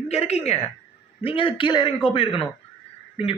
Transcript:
இங்கே இருக்கீங்க, நீங்கள் எதுக்கு கீழே இறங்கி கோப்பை எடுக்கணும்? நீங்கள்.